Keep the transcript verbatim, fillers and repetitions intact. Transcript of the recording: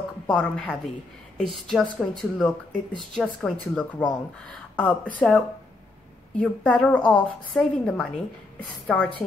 Bottom heavy. It's just going to look, it's just going to look wrong. Uh, so you're better off saving the money, starting.